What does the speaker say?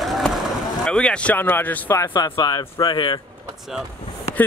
All right, we got Sean Rogers, 555, right here. What's up?